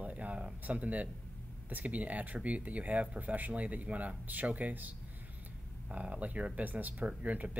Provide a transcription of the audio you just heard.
Something that this could be an attribute that you have professionally that you want to showcase. Like you're into